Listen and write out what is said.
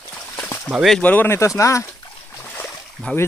भावेश, बरोबर नेतस ना भावेश?